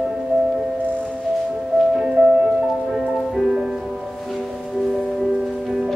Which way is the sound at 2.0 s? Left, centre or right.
Centre.